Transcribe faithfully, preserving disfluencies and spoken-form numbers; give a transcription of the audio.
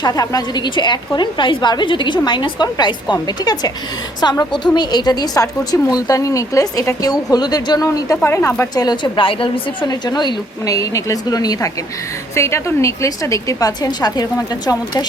সাথে আপনারা যদি কিছু অ্যাড করেন প্রাইস বাড়বে, যদি কিছু মাইনাস করেন প্রাইস কমবে, ঠিক আছে? সো আমরা প্রথমেই এইটা দিয়ে স্টার্ট করছি, মুলতানি নেকলেস। এটা কেউ হলুদের জন্যও নিতে পারেন, আবার চাইলে হচ্ছে ব্রাইডাল রিসেপশনের জন্য এই লুক মানে এই নেকলেসগুলো নিয়ে থাকেন। সো এটা তো নেকলেসটা দেখতে পাচ্ছেন, সাথে এরকম একটা চমৎকার।